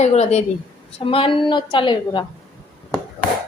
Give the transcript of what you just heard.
গুঁড়া দিয়ে দিই, সামান্য চালের গুঁড়া।